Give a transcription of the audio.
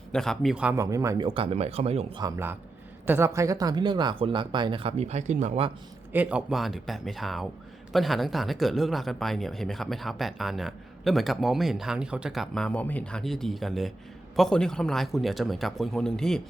นะครับมีความหวังใหม่ๆมีโอกาสใหม่ๆเข้ามาในเรื่องของความรัก แต่สำหรับใครก็ตามที่เลิกลาคนรักไปนะครับมีไพ่ขึ้นมาว่า Eight of Wands หรือ8ไม้เท้า ปัญหาต่างๆถ้าเกิดเลิกลากันไปเนี่ยเห็นไหมครับไม้เท้า 8 อันน่ะแล้วเหมือนกับมองไม่เห็นทางที่เขาจะกลับมามองไม่เห็นทางที่จะดีกันเลย เพราะคนที่เขาทำร้ายคุณเนี่ยจะเหมือนกับคนคนหนึ่งที่